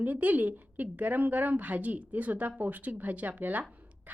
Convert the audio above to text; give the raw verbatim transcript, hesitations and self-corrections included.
दिली की गरम गरम भाजी, ती सुद्धा पौष्टिक भाजी आपल्याला.